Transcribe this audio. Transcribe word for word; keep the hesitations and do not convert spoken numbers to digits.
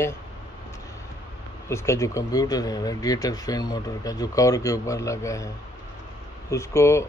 उसका जो कंप्यूटर है radiator fan motor का जो कवर के ऊपर लगा है, उसको।